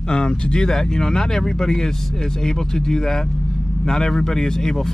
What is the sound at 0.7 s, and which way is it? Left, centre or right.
Speech, centre.